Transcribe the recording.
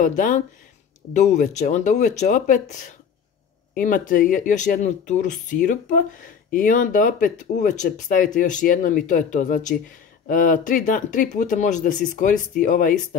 Dan do uveče. Onda uveče opet imate još jednu turu sirupa i onda opet uveče stavite još jednom i to je to. Znači, tri puta može da se iskoristi ova ista.